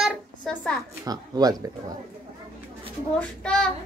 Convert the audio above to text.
ससा. हां, वाच बेटा, वाच. गोष्ट.